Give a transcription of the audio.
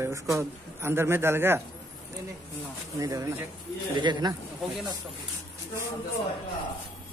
उसको अंदर में डालेगा? नहीं, नहीं। नहीं डालेगा ना? रिजेक्ट है ना? हो गया ना सब।